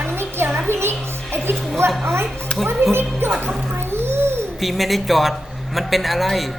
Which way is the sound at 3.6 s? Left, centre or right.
Right.